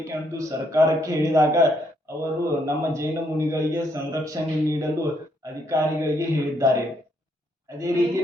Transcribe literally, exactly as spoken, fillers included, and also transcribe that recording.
ಎಂದು ಸರ್ಕಾರಕ್ಕೆ ಹೇಳಿದಾಗ ಅವರು ನಮ್ಮ ಜೈನ ಮುನಿಗಳಿಗೆ ಸಂರಕ್ಷಣೆ ನೀಡಲು ಅಧಿಕಾರಿಗಳಿಗೆ ಹೇಳಿದ್ದಾರೆ. ಅದೇ ರೀತಿ.